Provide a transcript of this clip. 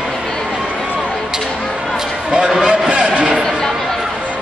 Part of our pageant.